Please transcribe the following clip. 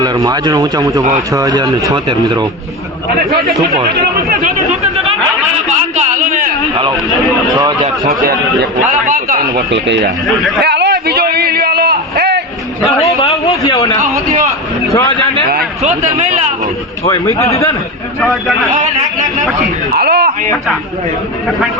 કલરમાં આજનો ઊંચા ઊંચો ભાવ 6076 મિત્રો, સુપર. હાલો, 6076, એક વખત, ત્રણ વકલ કર્યા. એ હાલો, બીજો વી લ્યો, હાલો એ. હું ભાવ શું થયો ઓના? 6000 ને 76 મહિલા. હોય મૂકી દીધા ને. હાલો.